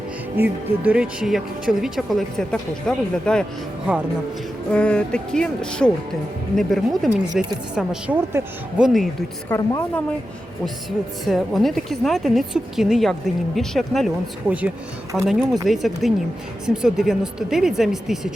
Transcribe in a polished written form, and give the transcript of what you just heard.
І, до речі, як чоловіча колекція також, да, виглядає гарно. Такі шорти, не бермуди, мені здається, це саме шорти. Вони йдуть з карманами. Ось це. Вони такі, знаєте, не цупкі, не як денім, більше як на льон схожі, а на ньому, здається, як денім. 799 замість.